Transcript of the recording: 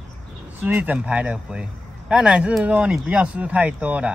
施一整排的肥。当然是说你不要施太多了。